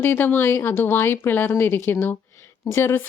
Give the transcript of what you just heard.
അതീതമായി അത് വായ് പിളർന്നിരിക്കുന്നു.